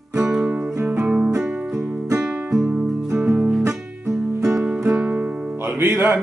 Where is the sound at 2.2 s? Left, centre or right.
Centre.